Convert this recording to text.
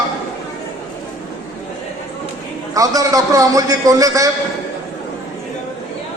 खासदार डॉक्टर अमोलजी कोल्हे साहेब.